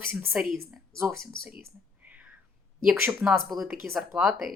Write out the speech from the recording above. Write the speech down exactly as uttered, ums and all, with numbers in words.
Зовсім все різне, зовсім все різне. Якщо б в нас були такі зарплати,